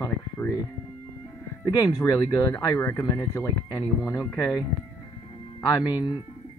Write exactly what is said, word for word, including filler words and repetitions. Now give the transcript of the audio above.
Sonic three. The game's really good. I recommend it to, like, anyone, okay? I mean,